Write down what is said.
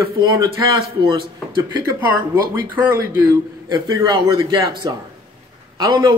Formed a task force to pick apart what we currently do and figure out where the gaps are. I don't know.